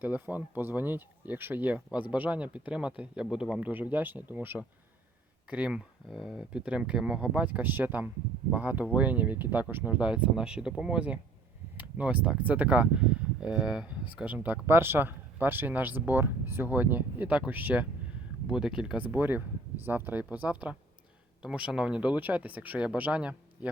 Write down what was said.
Телефон, позвоніть, якщо є у вас бажання підтримати, я буду вам дуже вдячний, тому що крім підтримки мого батька, ще там багато воїнів, які також нуждаються в нашій допомозі. Ну ось так. Це така, скажімо так, перший наш збор сьогодні. І також ще буде кілька зборів завтра і позавтра. Тому, шановні, долучайтесь, якщо є бажання. Я